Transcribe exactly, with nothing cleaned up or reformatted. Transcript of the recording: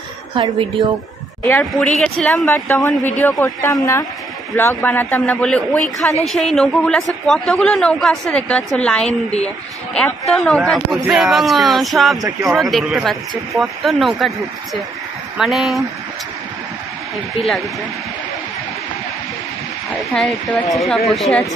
हर video. ইয়ার পুরী গেছিলাম, but তখন video করতাম না, ব্লগ বানাতাম না বলে। ওইখানে সেই নৌকোগুলো আছে, কতগুলো নৌকা আসছে দেখতে পাচ্ছ লাইন দিয়ে, এত নৌকা ঢুকবে এবং সব পুরো দেখতে পাচ্ছ কত নৌকা ঢুকছে, মানে হেভি লাগছে। আর এখানে দেখতে পাচ্ছ সব বসে আছে।